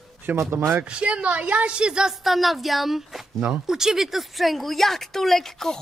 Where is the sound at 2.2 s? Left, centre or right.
Centre.